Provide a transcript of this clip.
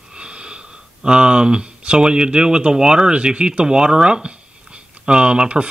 So what you do with the water is you heat the water up. I prefer